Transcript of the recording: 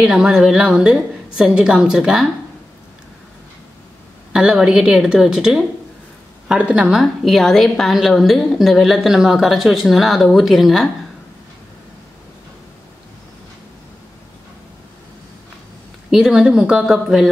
நம்ம அந்த வெல்லம் வந்து செஞ்சு காமிச்சிருக்கேன். நல்லா வடிகட்டி எடுத்து வச்சுட்டு அடுத்து நம்ம அதே பேனில் வந்து இந்த வெல்லத்தை நம்ம கரைச்சி வச்சுருந்தோம்னா அதை ஊற்றிடுங்க. இது வந்து 3/4 கப் வெல்லம்.